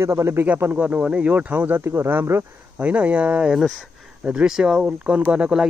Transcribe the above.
तपाईँले विज्ञापन गर्नु भने यो ठाउँ जतिको राम्रो होइन। यहाँ हेर्नुहोस्, दृश्य अवलोकन गर्नको लागि।